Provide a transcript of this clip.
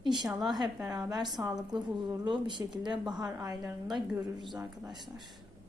İnşallah hep beraber sağlıklı, huzurlu bir şekilde bahar aylarında görürüz arkadaşlar.